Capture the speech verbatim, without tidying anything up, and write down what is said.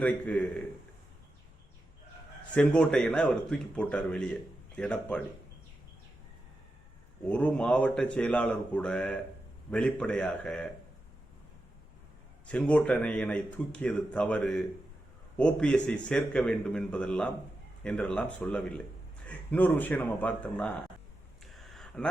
இன்றைக்கு செங்கோட்டையனை அவர் தூக்கி போட்டார் வெளியே எடப்பாடி. ஒரு மாவட்ட செயலாளர் கூட வெளிப்படையாக செங்கோட்டையனை தூக்கியது தவறு, ஓபிஎஸ்ஐ சேர்க்க வேண்டும் என்பதெல்லாம் என்றெல்லாம் சொல்லவில்லை. இன்னொரு விஷயம் நம்ம பார்த்தோம்னா.